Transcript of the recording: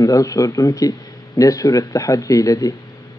Sordum ki ne surette hac eyledi?